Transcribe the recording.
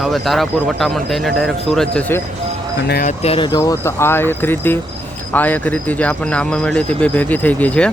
હવે તારાપુર વટામણ થઈને ડાયરેક્ટ સુરત જશે. અને અત્યારે જોવો તો આ એક રીતે જે આપણને આમાં મળી હતી બે ભેગી થઈ ગઈ છે.